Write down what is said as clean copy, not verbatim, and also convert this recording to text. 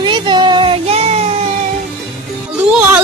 River! Yay! Hello.